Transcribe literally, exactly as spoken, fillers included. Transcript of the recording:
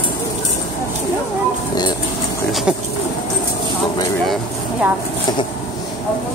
Yeah. Little baby there. Yeah.